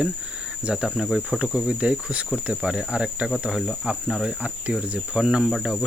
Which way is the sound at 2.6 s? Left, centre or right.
Centre.